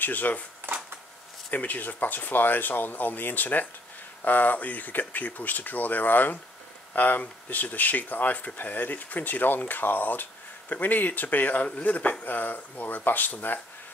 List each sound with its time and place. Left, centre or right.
0.0 s speech: left
1.5 s speech: left